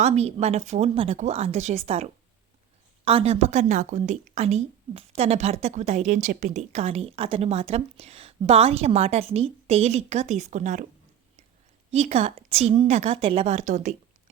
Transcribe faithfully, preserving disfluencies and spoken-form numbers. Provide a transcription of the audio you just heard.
స్వామి మన ఫోన్ మనకు అందజేస్తారు, ఆ నమ్మకం నాకుంది అని తన భర్తకు ధైర్యం చెప్పింది. కానీ అతను మాత్రం భార్య మాటల్ని తేలిగ్గా తీసుకున్నారు. ఇక చిన్నగా తెల్లవారుతోంది.